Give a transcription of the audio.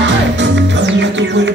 Dale tu cuerpo.